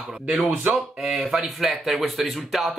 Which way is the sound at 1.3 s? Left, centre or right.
Centre.